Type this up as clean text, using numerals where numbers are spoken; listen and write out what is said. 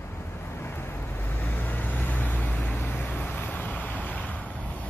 (no speech)